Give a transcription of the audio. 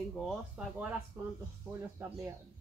Gosto. Agora as plantas, as folhas também.